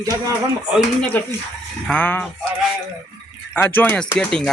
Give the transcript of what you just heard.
હા, આ જો અહીંયા સ્કેટિંગ.